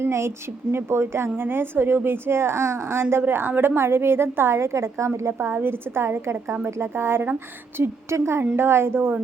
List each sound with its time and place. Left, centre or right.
0.0 s a woman's voice: right